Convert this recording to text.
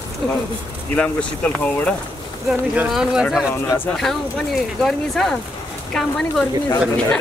इलामको शीतल ठाउँबाट गर्मी ठाउँमा आउनुभएको छ। ठाउँ पनि गर्मी छ, काम पनि गर्मी छ।